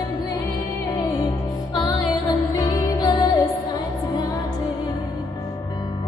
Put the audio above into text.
Blick, eure Liebe ist einzigartig.